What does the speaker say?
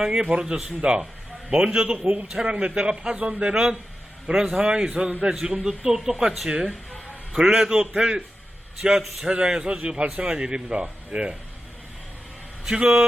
벌어졌습니다. 먼저도 고급 차량 몇 대가 파손되는 그런 상황이 있었는데 지금도 또 똑같이 글래드 호텔 지하 주차장에서 지금 발생한 일입니다. 예. 지금.